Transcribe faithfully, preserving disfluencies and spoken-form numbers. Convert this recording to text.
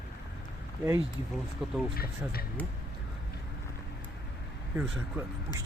Jeździ wąskotorówka w sezonie. Już akurat opuściłem.